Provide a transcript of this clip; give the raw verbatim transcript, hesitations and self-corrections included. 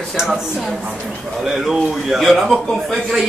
Sea la tuya. Aleluya. Y oramos con fe creyendo.